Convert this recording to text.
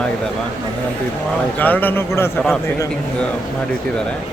ಆಗಿದೆ ಅಲ್ವಾ? ನನಗಂತೂ ಇದು ಭಾಳ ಗಾರ್ಡನು ಕೂಡ ಸಖತ್ ನೀಟಾಗಿ ಪೇಂಟಿಂಗ್ ಮಾಡಿ ಇಟ್ಟಿದ್ದಾರೆ.